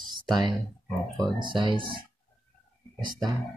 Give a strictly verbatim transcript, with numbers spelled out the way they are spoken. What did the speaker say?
Style o font size. Basta.